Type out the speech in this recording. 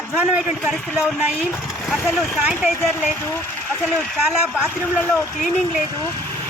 అధ్వానమైనటువంటి పరిస్థితుల్లో ఉన్నాయి. అసలు శానిటైజర్ లేదు, అసలు చాలా బాత్రూమ్లలో క్లీనింగ్ లేదు.